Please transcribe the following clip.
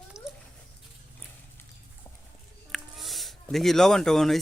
দেখি লবণ টবণ।